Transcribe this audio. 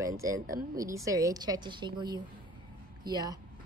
Friends, and I'm really sorry I tried to shingle you. Yeah.